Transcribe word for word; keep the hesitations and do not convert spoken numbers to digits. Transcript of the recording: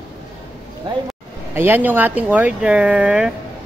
Ayan yung ating order.